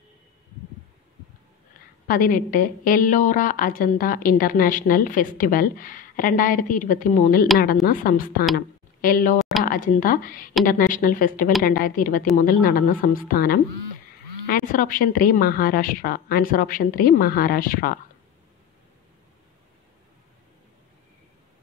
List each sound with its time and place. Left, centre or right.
2.0 s a woman's voice: left